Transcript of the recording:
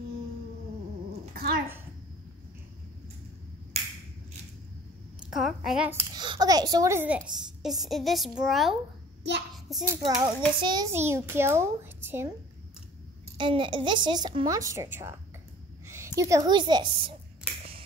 Car. Car, I guess. Okay, so what is this? Is this Bro? Yeah. This is Bro. This is Yukio, Tim. And this is Monster Truck. Yukio, who's this?